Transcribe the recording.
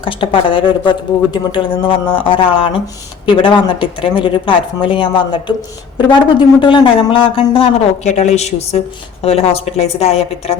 കഷ്ടപ്പാട്, അതായത് ഒരു ബുദ്ധിമുട്ടുകളിൽ നിന്ന് വന്ന ഒരാളാണ്. ഇവിടെ വന്നിട്ട് ഇത്രയും വലിയൊരു പ്ലാറ്റ്ഫോമിൽ ഞാൻ വന്നിട്ടും ഒരുപാട് ബുദ്ധിമുട്ടുകളുണ്ടായി. നമ്മൾ കണ്ടതാണ് റോക്കിയായിട്ടുള്ള ഇഷ്യൂസ്, അതുപോലെ ഹോസ്പിറ്റലൈസ്ഡ് ആയി. അപ്പോൾ ഇത്ര